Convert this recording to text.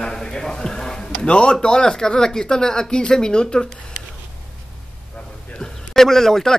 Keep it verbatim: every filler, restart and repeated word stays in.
No, todas las casas aquí están a quince minutos. Démosle la vuelta a la